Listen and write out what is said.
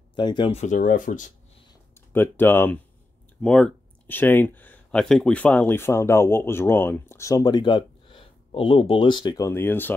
Thank them for their efforts. But Mark, Shane, I think we finally found out what was wrong. Somebody got a little ballistic on the inside.